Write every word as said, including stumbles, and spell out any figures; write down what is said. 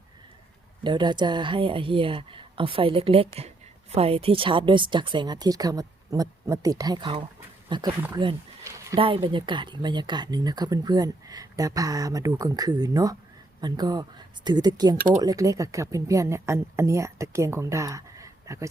เดี๋ยวดาจะให้อาเฮียเอาไฟเล็กๆ ไฟที่ชาร์จด้วยจากแสงอาทิตย์ค่ะมามามาติดให้เขานะคะเพื่อนๆ ได้บรรยากาศอีกบรรยากาศหนึ่งนะคะเพื่อนๆ ดาพามาดูกลางคืนเนาะมันก็ถือตะเกียงโป๊ะเล็กๆกับเพื่อนๆเนี่ยอันอันเนี้ยตะเกียงของดาดาก็